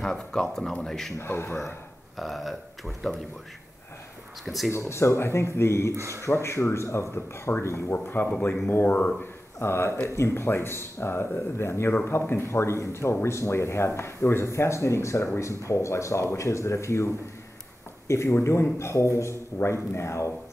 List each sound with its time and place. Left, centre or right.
0.0 s speech: centre
1.1 s speech: left
2.1 s speech: centre
4.7 s speech: left
5.9 s a man's voice: right
6.2 s speech: left
7.5 s speech: left
9.6 s speech: left